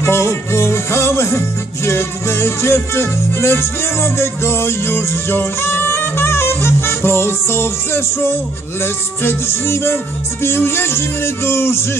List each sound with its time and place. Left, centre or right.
0.0 s music: left